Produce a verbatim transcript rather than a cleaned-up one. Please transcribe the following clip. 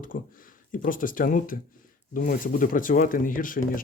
І просто стягнути. Думаю, це буде працювати не гірше, ніж.